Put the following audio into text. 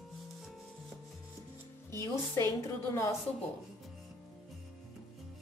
E o centro do nosso bolo.